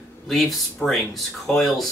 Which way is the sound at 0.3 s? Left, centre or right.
Centre.